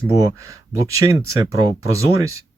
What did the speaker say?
Бо блокчейн — це про прозорість.